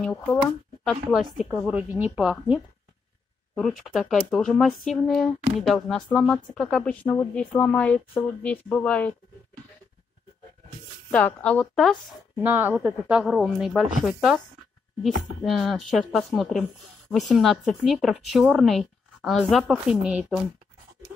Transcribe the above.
Нюхала. От пластика вроде не пахнет. Ручка такая тоже массивная. Не должна сломаться, как обычно вот здесь ломается, вот здесь бывает. Так, а вот таз, на вот этот огромный большой таз, здесь, сейчас посмотрим, 18 литров, черный, запах имеет он.